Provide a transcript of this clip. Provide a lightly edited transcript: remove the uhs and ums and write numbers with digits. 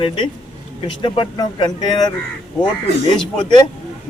Reddy Krishnapatnam container port లేచిపోతే.